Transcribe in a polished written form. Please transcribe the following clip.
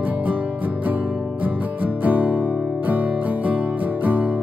(no speech)